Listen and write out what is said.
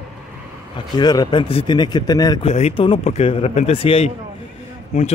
Aquí de repente sí tiene que tener cuidadito uno porque de repente sí hay muchos.